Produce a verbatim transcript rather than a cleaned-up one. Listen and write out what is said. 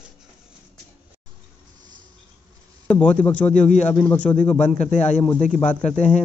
तो बहुत ही बकचोदी होगी, अब इन बकचोदी को बंद करते हैं। आइए मुद्दे की बात करते हैं।